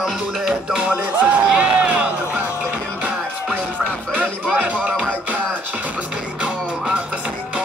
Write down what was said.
I'm Lunar Dawn, it's a rumor. The fact for impact, spring trap for anybody part I might catch. But stay calm, I forsake.